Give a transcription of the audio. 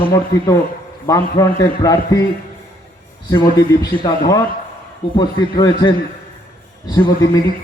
সমর্থিত বামফ্রন্টের প্রার্থী শ্রীমতী দীপ্সিতা ধর, উপস্থিত রয়েছেন শ্রীমতী।